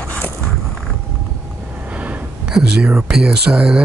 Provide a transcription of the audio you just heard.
0 psi.